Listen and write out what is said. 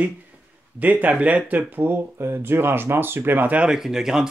Des tablettes pour du rangement supplémentaire avec une grande